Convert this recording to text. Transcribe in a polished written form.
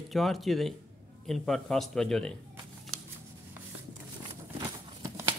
चार चीज़ें इन पर ख़ास तवज्जो दें।